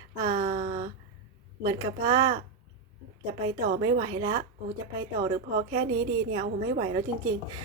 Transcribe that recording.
เหมือนกับว่า จะไปต่อไม่ไหวแล้วโอ้จะไปต่อหรือพอแค่นี้ดีเนี่ยโอ้ไม่ไหวแล้วจริง